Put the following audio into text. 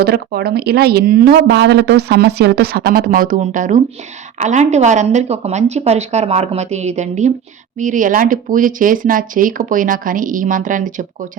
కుదరకపోవడం, ఇలా ఎన్నో బాధలతో సమస్యలతో సతమతమవుతూ ఉంటారు. అలాంటి వారందరికీ ఒక మంచి పరిష్కార మార్గం అయితే ఇదండి. మీరు ఎలాంటి పూజ చేసినా చేయకపోయినా కానీ ఈ మంత్రాన్ని చెప్పుకోవచ్చు.